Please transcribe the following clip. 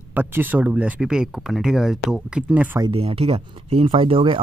2500 WSP पे एक coupon है, ठीक है। तो कितने फ़ायदे हैं, ठीक है, 3 फ़ायदे हो गए।